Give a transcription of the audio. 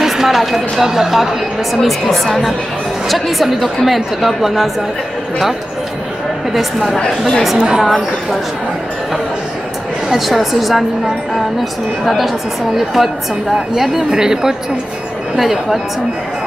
50 maraka da bi dobila papir da sam ispisana. Čak nisam ni dokumente dobila nazad. Da. 50 maraka. Bolje da sam na hranu potrošila. Eto šta vas još zanima. Nešto, da došla sam sa ovom ljepoticom da jedem. Preljepoticom. Preljepoticom.